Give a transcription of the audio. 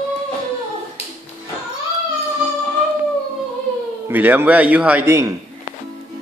William, where are you hiding?